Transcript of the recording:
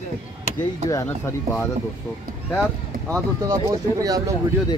यही जो है ना सारी बात है दोस्तों। खैर आप दोस्तों का बहुत शुक्रिया, आप लोग वीडियो देख।